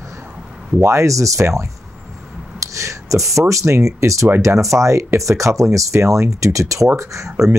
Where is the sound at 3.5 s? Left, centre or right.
Right.